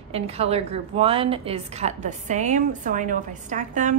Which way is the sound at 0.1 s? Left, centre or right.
Centre.